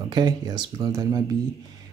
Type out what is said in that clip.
Okay, yes, because that might be.